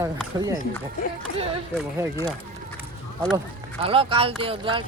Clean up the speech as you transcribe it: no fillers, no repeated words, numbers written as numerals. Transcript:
એવું હે ગયા. હાલો. હાલો, કાલ તે.